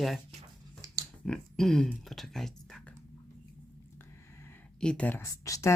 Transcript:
Poczekajcie, tak. I teraz 4.